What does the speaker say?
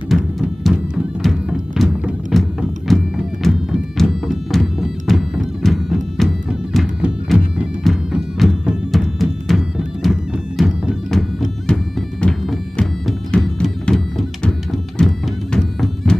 (no speech)